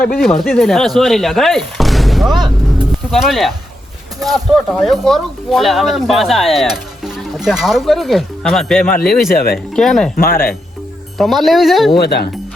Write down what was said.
બીજી ભરતી થઈ લે. અરે સોરી લ્યા ગઈ. હા. શું કરો લ્યા? આ તો ઢાળ્યો ખોરું. એટલે અમે તો પાછા આયા યાર. અત્યારે સારું કર્યું કે? અમારે બે માર લેવી છે હવે. કે ને? મારે. તમારે લેવી છે? હોવે તાણ.